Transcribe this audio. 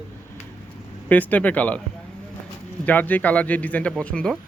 Paste টাইপের colour, যার যে কালার যে ডিজাইনটা পছন্দ।